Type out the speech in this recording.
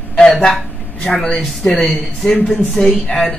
That channel is still in its infancy, and